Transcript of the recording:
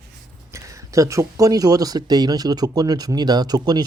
자, 조건이 주어졌을 때 이런 식으로 조건을 줍니다. 조건이